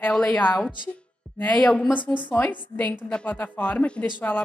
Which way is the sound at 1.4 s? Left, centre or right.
Left.